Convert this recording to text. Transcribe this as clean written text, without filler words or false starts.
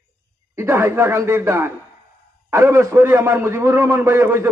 ইটা হাইলাকান্দির দান। আরো বেশ করি আমার মুজিবুর রহমান ভাইয়ে কইছে।